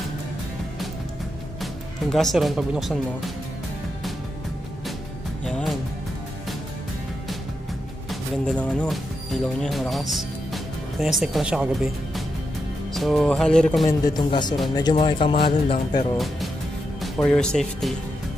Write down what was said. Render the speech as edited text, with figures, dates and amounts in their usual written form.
Yung Gaciron, pag binuksan mo, yan. Ang ganda ng ano, ilaw niya, malakas. Tinesting ko na siya kagabi. So, highly recommended tong Gaciron. Medyo makikamahalan lang pero for your safety.